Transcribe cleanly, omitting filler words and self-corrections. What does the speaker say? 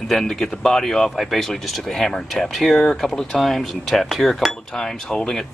And then to get the body off, I basically just took a hammer and tapped here a couple of times and tapped here a couple of times, holding it.